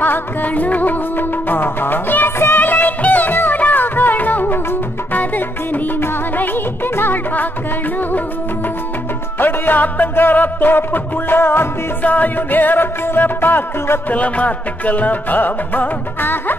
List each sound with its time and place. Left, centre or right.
0.0 s music: left
2.6 s music: left
9.4 s music: left
12.0 s music: left
14.1 s music: left